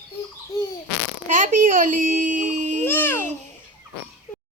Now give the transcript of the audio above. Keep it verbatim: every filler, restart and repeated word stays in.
Happy Holi.